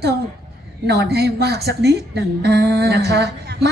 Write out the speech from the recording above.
ต้องนอนให้มากสักนิดหนึ่งนะคะ